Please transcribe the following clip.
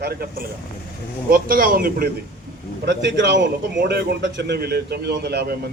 కార్యకర్తలుగా కొత్తగా ఉంది ఇప్పుడు ఇది. ప్రతి గ్రామంలో ఒక మోడేగుంట చిన్న విలేజ్ 950 మంది.